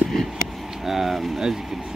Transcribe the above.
As you can